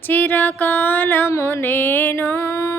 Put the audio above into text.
చిరకాలము నేను.